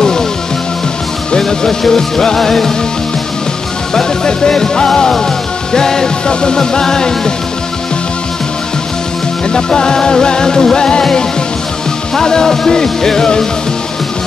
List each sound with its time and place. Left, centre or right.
1.4 s music: centre
3.9 s music: centre
9.5 s music: centre